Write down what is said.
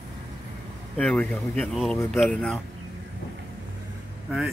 There we go. We're getting a little bit better now. All right.